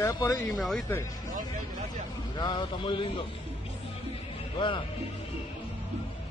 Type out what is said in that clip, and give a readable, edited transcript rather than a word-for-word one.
Es por email, ¿oíste? Ok, gracias. Mira, está muy lindo. Buena.